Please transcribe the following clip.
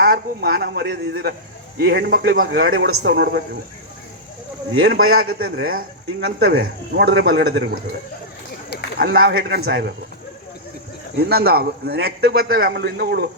ಯಾರಿಗೂ ಮಾನ ಮರ್ಯಾದೆ ಇದಿಲ್ಲ. ಈ ಹೆಣ್ಮಕ್ಳು ಇವಾಗ ಗಾಡಿ ಓಡಿಸ್ತಾವೆ ನೋಡ್ಬೇಕು ನೀವು. ಏನು ಭಯ ಆಗುತ್ತೆ ಅಂದರೆ ಹಿಂಗಂತವೆ, ನೋಡಿದ್ರೆ ಬಲಗಡೆ ತಿರುಗ್ಬಿಡ್ತವೆ. ಅಲ್ಲಿ ನಾವು ಹೆಟ್ಕೊಂಡು ಸಾಯ್ಬೇಕು. ಇನ್ನೊಂದು ನೆಟ್ಟಿಗೆ ಬರ್ತವೆ. ಆಮೇಲೆ ಇನ್ನುಗಳು.